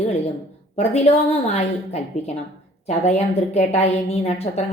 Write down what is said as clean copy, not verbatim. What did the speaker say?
കളിലും പ്രതിലോമമായി കൽപ്പിക്കണം. ചതയം, തൃക്കേട്ട എന്നീ നക്ഷത്രങ്ങൾ.